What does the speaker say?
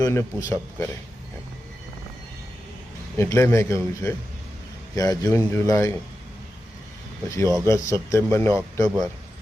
Push-up કરે. એટલે મેં કહ્યું છે કે આ જૂન, જુલાઈ, પછી ઓગસ્ટ, સપ્ટેમ્બર ને ઓક્ટોબર.